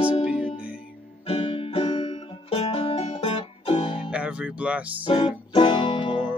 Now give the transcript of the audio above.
Blessed be your name. Every blessing you pour.